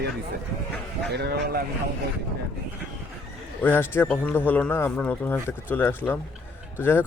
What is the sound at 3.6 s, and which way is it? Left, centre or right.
Speech, left.